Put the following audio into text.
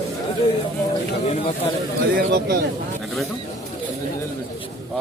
ఎంత పెట్టు?